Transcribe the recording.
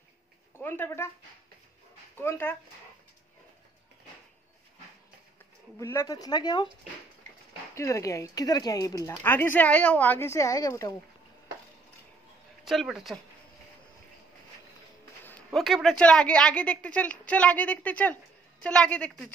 कौन था बेटा, कौन था? बिल्ला तो चला गया हो। किधर गया ये, किधर गया ये बिल्ला? आगे से आएगा वो, आगे से आएगा बेटा वो। चल बेटा चल, ओके बेटा चल, आगे आगे देखते चल, चल आगे देखते चल, चल आगे देखते।